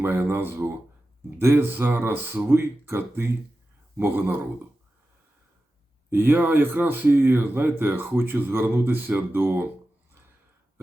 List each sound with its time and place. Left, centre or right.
0.0 s speech: right
6.1 s speech: right